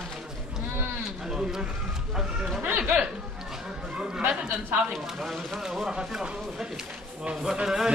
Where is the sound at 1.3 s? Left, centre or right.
Centre.